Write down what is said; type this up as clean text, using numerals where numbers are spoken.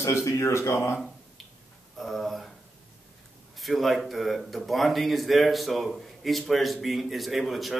As the year has gone on? I feel like the bonding is there, so each player is able to trust.